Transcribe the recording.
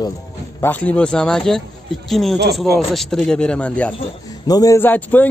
Baxtli bo'lsin aka. 2300 xudo xohlasa shtriga beraman deyapti. Nomeringizni aytib qo'ying.